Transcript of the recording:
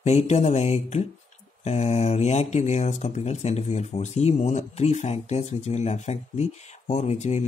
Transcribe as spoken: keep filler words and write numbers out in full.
Weight on the vehicle, reactive gyroscopical centrifugal force. ഈ മൂന്ന് three factors which will affect the or which will.